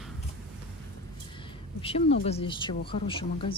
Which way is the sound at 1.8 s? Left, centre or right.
Centre.